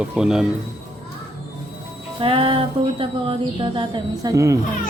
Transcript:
Po namin. Kaya pumunta po ako dito, tatay. Minsan.